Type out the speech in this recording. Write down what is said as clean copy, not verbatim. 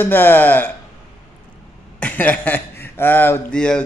ودي.